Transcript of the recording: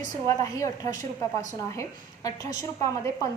सुरुवात आहे 1800 रुपयापासून आहे. 1800 रुपयामध्ये.